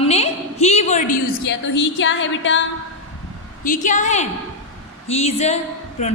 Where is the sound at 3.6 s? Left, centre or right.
Left.